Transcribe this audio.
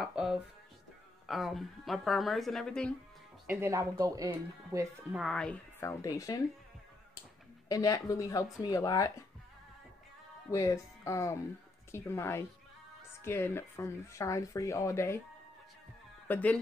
Of my primers and everything, and then I will go in with my foundation, and that really helps me a lot with keeping my skin from shine free all day. But then